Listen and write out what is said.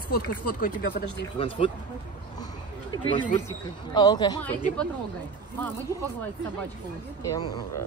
Сфоткаю, сфоткаю тебя, подожди. You want food? You want food? Oh, okay. Мам, иди потрогай. Мам, иди погладь собачку. Yeah, I'm gonna.